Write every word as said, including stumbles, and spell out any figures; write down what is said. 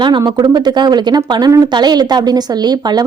நம்ம குடும்பத்துக்காக இவளுக்கு என்ன பண்ணணும்னு தலையெழுத்தா அப்படின்னு சொல்லி பல்லவன்.